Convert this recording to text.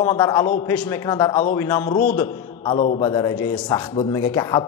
Дар алов пеш мекунанд, дар алови Намруд, алов ба дараҷаи сахт буд, мега ки.